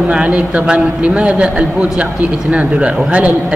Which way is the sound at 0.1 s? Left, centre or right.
Right.